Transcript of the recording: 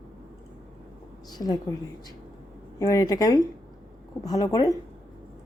সেলাই করে নিয়েছি। এবার এটাকে আমি খুব ভালো করে।